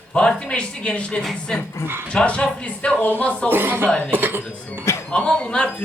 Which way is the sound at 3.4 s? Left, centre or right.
Right.